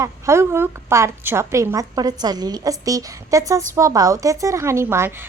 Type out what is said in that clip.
हळूहळू पार्थच्या प्रेमात पडत चाललेली असते. त्याचा स्वभाव, त्याचं राहणीमान.